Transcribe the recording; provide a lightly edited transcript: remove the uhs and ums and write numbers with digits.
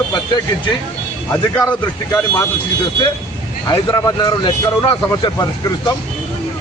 ప్రత్యేకించి అధికార దృష్టి కానీ మా దృష్టికి తెస్తే హైదరాబాద్ నగరంలో ఎక్కడ ఉన్నా సమస్య పరిష్కరిస్తాం.